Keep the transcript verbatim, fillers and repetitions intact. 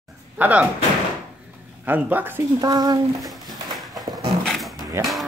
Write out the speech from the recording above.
Adam! Unboxing time! Yeah!